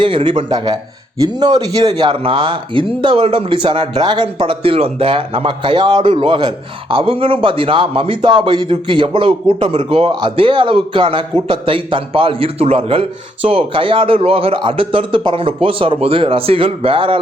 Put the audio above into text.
Ready பண்ணிட்டாங்க. இன்னொரு heroine யாருன்னா இந்த வருடம் ரிலீஸ் ஆன டிராகன் படத்தில் வந்த நம்ம கயாடு லோகர். அவங்களும் பார்த்தீங்கன்னா மமிதா பைஜுக்கு எவ்வளவு கூட்டம் இருக்கோ அதே அளவுக்கான கூட்டத்தை தன்பால் ஈர்த்துள்ளார்கள். ஸோ கயாடு லோகர் அடுத்தடுத்து படங்களோட போஸ்ட் வரும்போது ரசிகர்கள் வேற